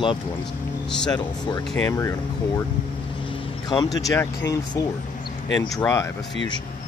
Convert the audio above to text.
Loved ones settle for a Camry or an Accord. Come to Jack Kain Ford and drive a Fusion.